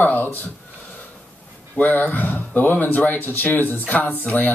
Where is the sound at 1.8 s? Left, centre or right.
Left.